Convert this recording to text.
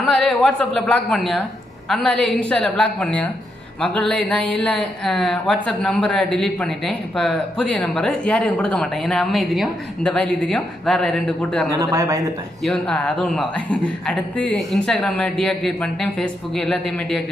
அண்ணாலே வாட்ஸ்அப்பில் பிளாக் பண்ணியா, அண்ணாலே இன்ஸ்டாவில் பிளாக் பண்ணியா. மக்களே, நான் எல்லாம் வாட்ஸ்அப் நம்பரை டிலீட் பண்ணிட்டேன். இப்போ புதிய நம்பரு யாரையும் கொடுக்க மாட்டேன். ஏன்னா அம்மை தெரியும், இந்த வயலி தெரியும், வேறு ரெண்டு கூட்டுக்காரங்க பயந்துட்டேன். இவன் அது உண்மை. அடுத்து இன்ஸ்டாகிராமை டீஆக்டிவேட் பண்ணிட்டேன், ஃபேஸ்புக் எல்லாத்தையுமே டீஆக்டிவேட்.